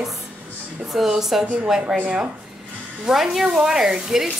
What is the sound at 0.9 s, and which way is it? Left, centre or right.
A woman's voice, centre.